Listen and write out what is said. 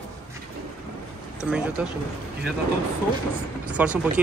Também já tá solto. Aqui já tá todo solto. Força um pouquinho.